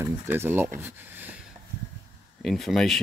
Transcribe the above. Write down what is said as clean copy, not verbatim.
And there's a lot of information.